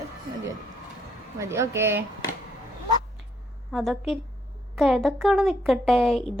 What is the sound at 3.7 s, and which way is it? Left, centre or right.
Speech, centre.